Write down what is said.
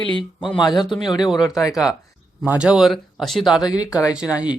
मग माझ्यावर तुम्ही एवढे ओरडताय का? माझ्यावर अशी दादागिरी करायची नाही.